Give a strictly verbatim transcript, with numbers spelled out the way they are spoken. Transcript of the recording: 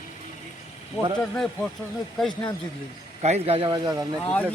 Poster नाही, poster नाही, काहीच नाही आमच्या इथले. काहीच गाजावाजा झाला नाही कुठल्या.